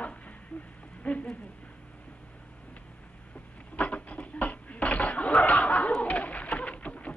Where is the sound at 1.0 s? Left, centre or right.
Left.